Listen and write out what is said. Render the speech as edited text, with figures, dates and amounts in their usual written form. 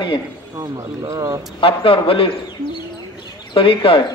নিয়ে আপনার ওলির তরিকায়।